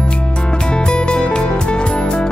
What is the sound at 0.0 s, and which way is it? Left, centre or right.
Music, left.